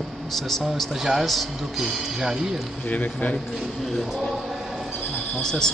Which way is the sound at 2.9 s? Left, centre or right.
Left.